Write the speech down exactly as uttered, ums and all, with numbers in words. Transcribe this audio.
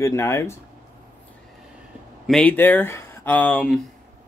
Good knives made there. Um,